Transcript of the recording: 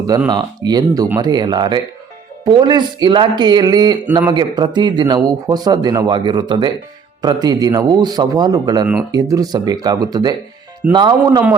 ಎಂದು ಮರೆಯಲಾರೆ. ಪೊಲೀಸ್ ಇಲಾಖೆಯಲ್ಲಿ ನಮಗೆ ಪ್ರತಿದಿನವೂ ಹೊಸ ದಿನವಾಗಿರುತ್ತದೆ. ಪ್ರತಿದಿನವೂ ಸವಾಲುಗಳನ್ನು ಎದುರಿಸಬೇಕಾಗುತ್ತದೆ. ನಾವು ನಮ್ಮ.